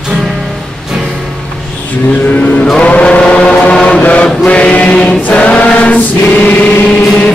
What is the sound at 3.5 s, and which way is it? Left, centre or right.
Chant, left.